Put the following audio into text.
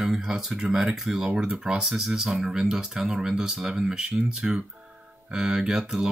Showing you how to dramatically lower the processes on your Windows 10 or Windows 11 machine to get the